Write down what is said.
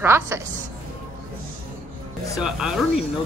Process. So I don't even know.